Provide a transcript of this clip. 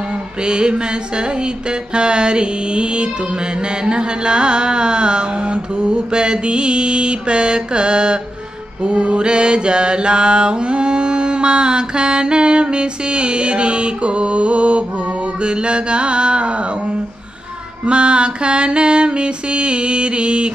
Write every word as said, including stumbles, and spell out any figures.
प्रेम सहित हरि तुमन नहलाऊं। धूप दीप कपूर जलाऊं, माखन मिश्री को भोग लगाऊं। माखन मिश्री।